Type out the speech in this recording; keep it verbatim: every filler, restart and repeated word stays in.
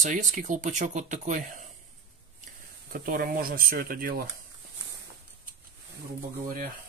Советский колпачок вот такой, которым можно все это дело, грубо говоря,